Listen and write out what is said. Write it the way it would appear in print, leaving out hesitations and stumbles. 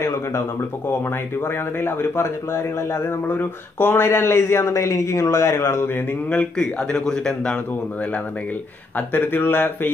കാര്യങ്ങളൊക്കെ ഉണ്ടാവും. നമ്മളിപ്പോൾ കോമൺ ആയിട്ട് പറയാന്നുണ്ടെങ്കിൽ അവർ പറഞ്ഞിട്ടുള്ള കാര്യങ്ങളല്ലാതെ നമ്മളൊരു കോമൺ ആയിട്ട് അനലൈസ് ചെയ്യാന്നുണ്ടെങ്കിൽ എനിക്ക് ഇങ്ങനെയുള്ള കാര്യങ്ങളാണ് തോന്നിയത്. നിങ്ങൾക്ക് അതിനെക്കുറിച്ചിട്ട് എന്താണ് തോന്നുന്നത്? അല്ലാന്നുണ്ടെങ്കിൽ അത്തരത്തിലുള്ള